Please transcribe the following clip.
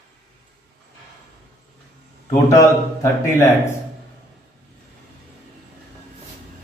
Total 30 lakhs.